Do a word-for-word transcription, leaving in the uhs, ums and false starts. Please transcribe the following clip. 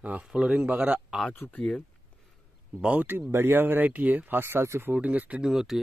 Flooring वगैरह आ चुकी है। बहुत ही बढ़िया वैरायटी है। फर्स्ट साल से फ्रूटिंग स्टार्टिंग होती है।